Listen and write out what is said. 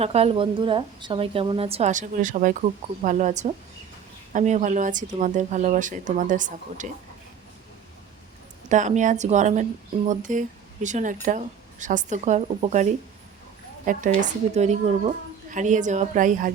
সকাল বন্ধুরা, সবাই কেমন আছো? আশা করি সবাই খুব খুব ভালো আছো। আমিও ভালো আছি তোমাদের ভালোবাসায়, তোমাদের সাপোর্টে। তা আমি আজ গরমের মধ্যে ভীষণ একটা স্বাস্থ্যকর উপকারী একটা রেসিপি তৈরি করব। হারিয়ে যাওয়া, প্রায়।